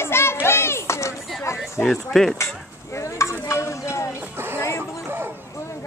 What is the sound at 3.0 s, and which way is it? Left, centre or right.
Stir, left.